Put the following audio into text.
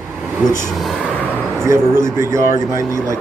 Which, if you have a really big yard, you might need like